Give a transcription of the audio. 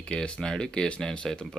KS Naidu, KS Naidu సైతం.